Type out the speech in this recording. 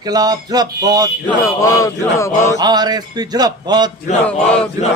ইনকিলাব জিন্দাবাদ। জিন্দাবাদ, জিন্দাবাদ। আরএসপি জিন্দাবাদ। জিন্দাবাদ।